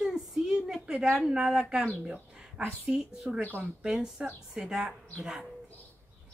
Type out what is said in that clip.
Sin esperar nada a cambio. Así su recompensa será grande.